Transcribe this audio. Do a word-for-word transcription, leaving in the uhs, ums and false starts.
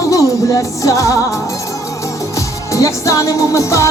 Голубляться, як станемо ми парою.